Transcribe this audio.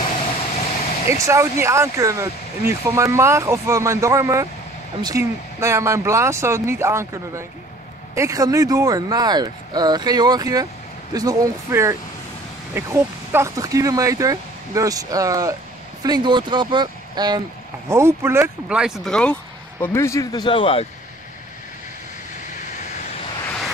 Ik zou het niet aankunnen. In ieder geval mijn maag of mijn darmen. En misschien, nou ja, mijn blaas zou het niet aankunnen, denk ik. Ik ga nu door naar Georgië. Het is nog ongeveer, ik gok 80 kilometer. Dus flink doortrappen. En hopelijk blijft het droog. Want nu ziet het er zo uit.